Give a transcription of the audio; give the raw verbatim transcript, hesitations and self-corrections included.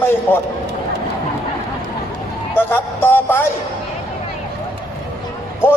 ไม่หมด นะครับ ต่อไป โพ